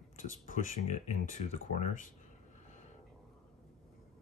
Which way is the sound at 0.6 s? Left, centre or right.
Left.